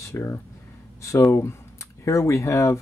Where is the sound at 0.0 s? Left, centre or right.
Left.